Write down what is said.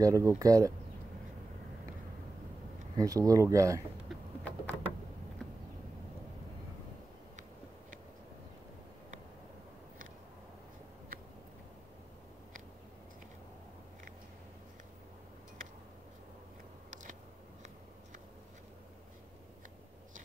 Gotta go cut it. Here's a little guy.